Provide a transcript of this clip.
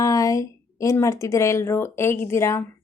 Hi, ಏನು ಮಾಡ್ತಿದ್ದೀರಾ ಎಲ್ಲರೂ? ಹೇಗಿದ್ದೀರಾ?